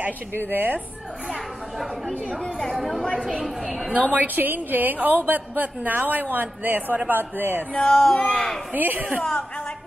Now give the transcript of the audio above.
I should do this? Yeah, you should do that. No more changing. No more changing. Oh, but now I want this. What about this? No. Yeah. Too long. I like.